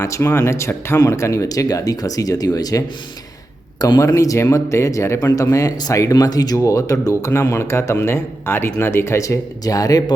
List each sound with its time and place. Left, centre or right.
0.0 s a man's voice: left
4.0 s speech: left